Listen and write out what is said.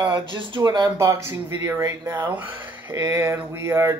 Just do an unboxing video right now, and we are